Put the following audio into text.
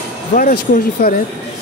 Várias cores diferentes.